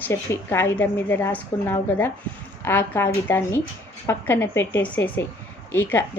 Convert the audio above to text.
చెప్పి కాగితం మీద రాసుకున్నావు కదా, ఆ కాగితాన్ని పక్కన పెట్టేసేసేయ్. ఇక.